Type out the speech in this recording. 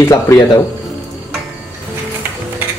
ស្លាបព្រាទៅ។